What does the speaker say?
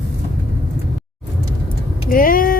Good.